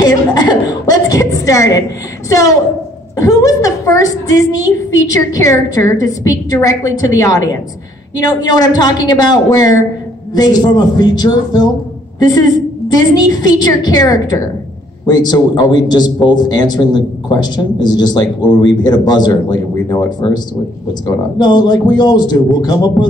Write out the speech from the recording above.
Let's get started. So, who was the first Disney feature character to speak directly to the audience? You know what I'm talking about, where they... This is from a feature film? This is Disney feature character. Wait, so are we just both answering the question? Is it just like, or we hit a buzzer, like if we know it first? What's going on? No, like we always do. We'll come up with